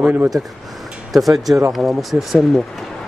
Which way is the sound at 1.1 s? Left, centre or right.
Centre.